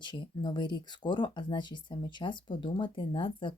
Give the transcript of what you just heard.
Новий рік скоро, а значить, саме час подумати над